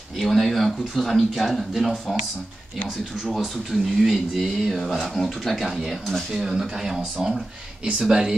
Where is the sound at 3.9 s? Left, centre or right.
Centre.